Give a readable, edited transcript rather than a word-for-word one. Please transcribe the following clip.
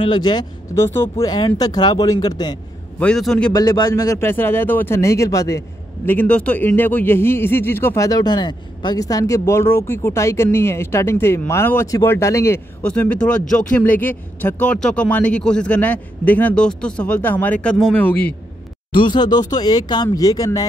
लग जाए तो दोस्तों पूरे एंड तक खराब बॉलिंग करते हैं। वही दोस्तों उनके बल्लेबाज में अगर प्रेशर आ जाए तो वो अच्छा नहीं खेल पाते। लेकिन दोस्तों इंडिया को यही इसी चीज़ का फ़ायदा उठाना है, पाकिस्तान के बॉलरों की कुटाई करनी है स्टार्टिंग से। माना वो अच्छी बॉल डालेंगे, उसमें भी थोड़ा जोखिम लेके छक्का और चौका मारने की कोशिश करना है। देखना दोस्तों सफलता हमारे कदमों में होगी। दूसरा दोस्तों एक काम ये करना है।